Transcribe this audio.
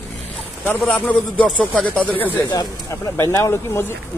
তারপরে আপনার যদি দর্শক থাকে তাদের কাছে। আপনার ভাইয়ের নাম হলো কি?